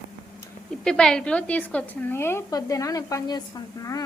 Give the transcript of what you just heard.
ఇప్పి ప్యాకెట్లు తీసుకొచ్చింది పొద్దున, నేను పని చేసుకుంటున్నా.